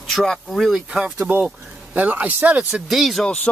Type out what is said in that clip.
Truck, really comfortable. And I said it's a diesel, so.